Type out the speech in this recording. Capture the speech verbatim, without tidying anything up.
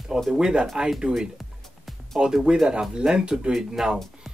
or the way that I do it, or the way that I've learned to do it now.